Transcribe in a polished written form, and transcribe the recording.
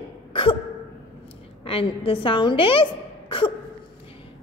K. And the sound is K.